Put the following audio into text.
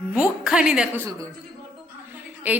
মুখখানি দেখো শুধু। এই।